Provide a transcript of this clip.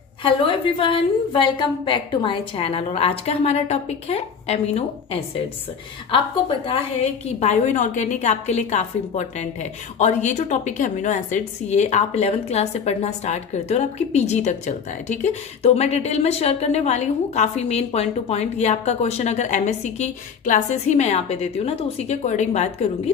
Hello everyone, welcome back to my channel. और आज का हमारा टॉपिक है एमिनो एसिड्स। आपको पता है कि बायो इनऑर्गेनिक आपके लिए काफ़ी इंपॉर्टेंट है और ये जो टॉपिक है अमीनो एसिड्स, ये आप 11th class से पढ़ना स्टार्ट करते हो और आपकी पीजी तक चलता है, ठीक है। तो मैं डिटेल में शेयर करने वाली हूँ, काफ़ी main point two point. ये आपका क्वेश्चन अगर एमएससी की क्लासेस ही मैं यहाँ पे देती हूँ ना, तो उसी के अकॉर्डिंग बात करूंगी।